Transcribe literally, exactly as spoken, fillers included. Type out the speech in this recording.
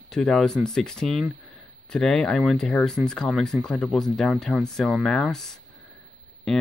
two thousand sixteen. Today I went to Harrison's Comics and Collectibles in downtown Salem, Mass.